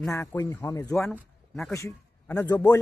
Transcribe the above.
ના કોઈની સામે જોવાનું, ના કશું. અને જો બોલે.